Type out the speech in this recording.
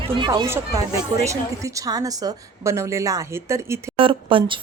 तुम्ही पाहू शकता डेकोरेशन किती छान असं बनवलेलं आहे. तर इथे तर पंच.